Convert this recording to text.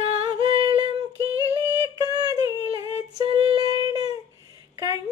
കാവളം കിളി കാതില ചൊല്ലണ്.